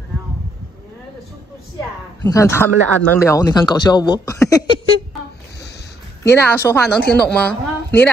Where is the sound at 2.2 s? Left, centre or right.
Centre.